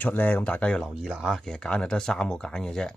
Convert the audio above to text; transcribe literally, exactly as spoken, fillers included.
出咧？咁大家要留意啦嚇。其實揀係得三個揀嘅啫。